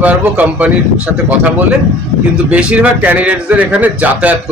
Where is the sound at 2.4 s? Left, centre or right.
Centre.